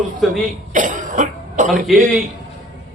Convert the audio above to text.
వస్తుంది, మనకి ఏది.